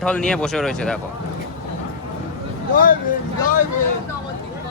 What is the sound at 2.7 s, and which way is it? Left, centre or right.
Speech, left.